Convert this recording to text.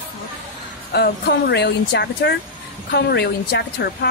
Common rail injector, common rail injector.